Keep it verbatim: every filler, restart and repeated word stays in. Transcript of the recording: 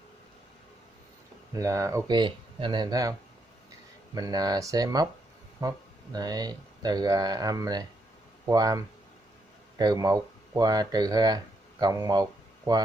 Là ok, anh em thấy không? Mình à, sẽ móc móc này từ à, âm này qua âm, trừ một qua trừ hai, cộng một qua.